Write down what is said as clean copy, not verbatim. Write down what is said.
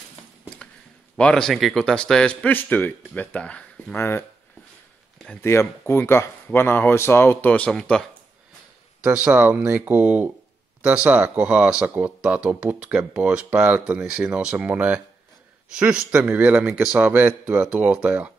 Varsinkin kun tästä ei edes pystyy vetämään. Mä en tiedä kuinka vanhoissa autoissa, mutta tässä on niinku, tässä kohdassa kun ottaa tuon putken pois päältä, niin siinä on semmonen systeemi vielä, minkä saa vettyä tuolta ja.